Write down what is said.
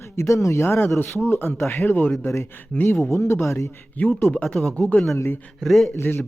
ಇದನ್ನು ಯಾರಾದರೂ ಸುಳ್ಳು ಅಂತ ಹೇಳುವವರಿದ್ದರೆ ನೀವು ಒಂದು ಬಾರಿ ಯೂಟ್ಯೂಬ್ ಅಥವಾ ಗೂಗಲ್ನಲ್ಲಿ ರೇ ಲಿಲ್.